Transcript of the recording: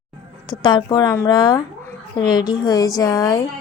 তো তারপর আমরা রেডি হয়ে যাই।